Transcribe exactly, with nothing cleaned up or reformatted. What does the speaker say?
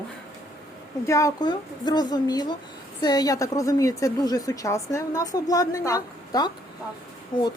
Дякую, зрозуміло. Це, я так розумію, це дуже сучасне у нас обладнання. Так. Так? Так. От.